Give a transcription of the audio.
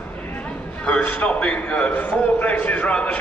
Who's stopping at 4 places round the